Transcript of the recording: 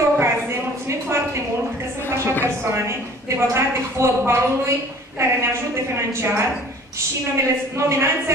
Ocazie, mulțumim foarte mult că sunt așa persoane devotate fotbalului care ne ajută financiar și nominanța.